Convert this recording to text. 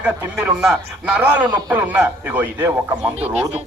తిమ్మిరున్నా, నరాలు నొప్పులున్నా, ఇగో ఇదే ఒక మందు రోజు.